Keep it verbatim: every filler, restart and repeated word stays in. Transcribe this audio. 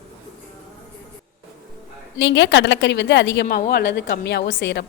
நீங்கள் கடலைக்கறி வந்து அதிகமாகவோ அல்லது கம்மியாகவோ செய்கிறப்ப.